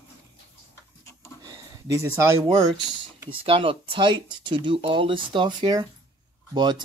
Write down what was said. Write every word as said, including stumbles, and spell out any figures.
This is how it works. It's kind of tight to do all this stuff here, but